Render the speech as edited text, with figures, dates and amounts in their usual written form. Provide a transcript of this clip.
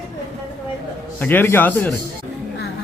കയറിക്കോ, അകത്ത് കയറി.